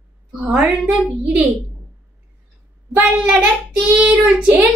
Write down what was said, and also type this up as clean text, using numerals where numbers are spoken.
வாழ்ந்த வீடே. வல்லடர் தீருள்.